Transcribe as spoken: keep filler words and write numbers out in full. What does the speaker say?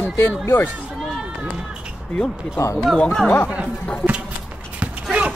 Ten viewers. Ayun, ito. Ah, kuwang-kuwa.